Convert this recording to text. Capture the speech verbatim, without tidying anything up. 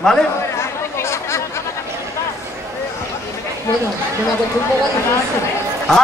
¿Vale? Bueno, me lo ha puesto un poco difícil.